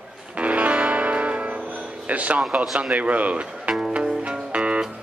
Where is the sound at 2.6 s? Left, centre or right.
Centre.